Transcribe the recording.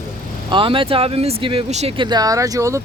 Ahmet abimiz gibi bu şekilde aracı olup